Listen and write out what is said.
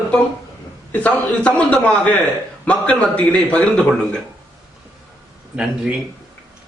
இது சம்பந்தமாக மக்கள் மத்தியிலே பகிர்ந்து கொள்ளுங்கள். நன்றி.